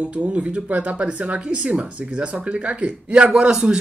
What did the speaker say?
no vídeo que vai estar aparecendo aqui em cima. Se quiser, é só clicar aqui. E agora surgiu